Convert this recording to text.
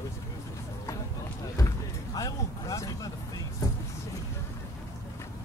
I will grab you by the face.